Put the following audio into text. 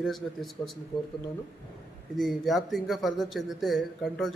సీరియస్గా తీసుకోవాల్సింది కోరుతున్నాను. ఇది వ్యాప్తి ఇంకా ఫర్దర్ చెందితే కంట్రోల్.